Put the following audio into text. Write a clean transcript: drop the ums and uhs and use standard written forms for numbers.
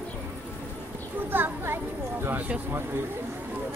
Куда пойдем? Да, смотри.